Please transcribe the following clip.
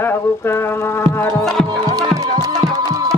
Lagu kamaaro.